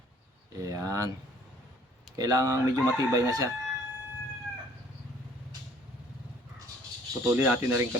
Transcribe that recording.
Ayan. Kailangan medyo matibay na siya. Putulin natin na rin.